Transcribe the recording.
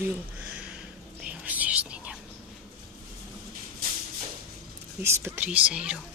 Liela sirsniņa. Viss pa 3 eiro.